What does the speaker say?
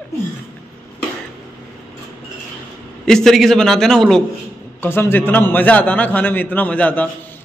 इस तरीके से बनाते हैं ना वो लोग, कसम से इतना मज़ा आता ना खाने में, इतना मज़ा आता।